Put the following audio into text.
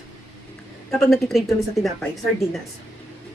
Kapag nagki-crave kami sa tinapay, sardinas.